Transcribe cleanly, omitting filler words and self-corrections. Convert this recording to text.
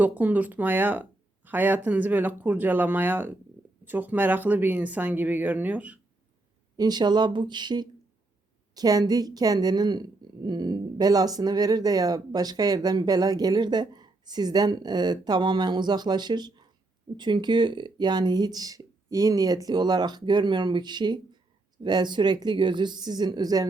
Dokundurtmaya, hayatınızı böyle kurcalamaya çok meraklı bir insan gibi görünüyor. İnşallah bu kişi kendi kendinin belasını verir de ya başka yerden bela gelir de sizden tamamen uzaklaşır. Çünkü yani hiç iyi niyetli olarak görmüyorum bu kişiyi ve sürekli gözü sizin üzerinizde.